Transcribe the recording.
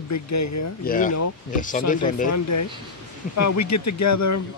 Big day here. Yeah. You know. Yeah, Sunday fun day. Fun day. We get together.